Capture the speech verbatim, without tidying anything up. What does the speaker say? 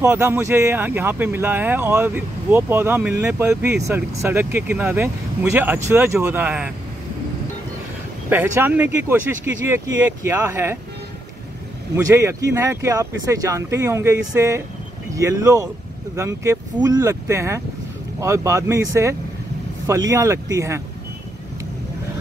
पौधा मुझे यहाँ पे मिला है और वो पौधा मिलने पर भी सड़क के किनारे मुझे अचरज हो रहा है। पहचानने की कोशिश कीजिए कि ये क्या है। मुझे यकीन है कि आप इसे जानते ही होंगे। इसे येलो रंग के फूल लगते हैं और बाद में इसे फलियां लगती हैं।